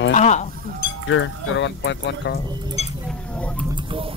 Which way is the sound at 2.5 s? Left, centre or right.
Centre.